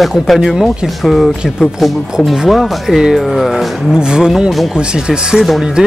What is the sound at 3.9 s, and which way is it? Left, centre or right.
Speech, centre.